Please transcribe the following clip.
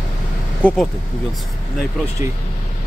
Kłopoty, mówiąc najprościej.